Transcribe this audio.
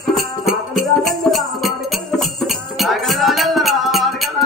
ఆకలి రాజల్లరా వాడి కళ్ళ చూసినా.